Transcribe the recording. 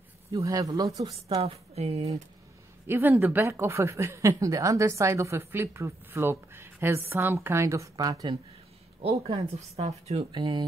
You have lots of stuff. Even the back of the underside of a flip-flop has some kind of pattern. All kinds of stuff to.